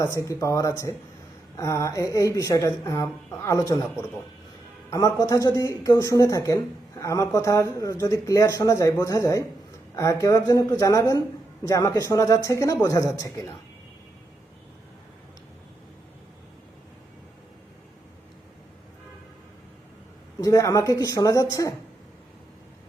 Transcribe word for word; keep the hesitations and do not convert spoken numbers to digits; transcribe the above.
আছে, কি পাওয়ার আছে, এই বিষয়টা আলোচনা করব। আমার কথা যদি কেউ শুনে থাকেন, আমার কথা যদি ক্লিয়ার শোনা যায়, বোঝা যায়, কেউ একজন একটু জানাবেন যে আমাকে শোনা যাচ্ছে কিনা, বোঝা যাচ্ছে কিনা। জি ভাই, আমাকে কি শোনা যাচ্ছে?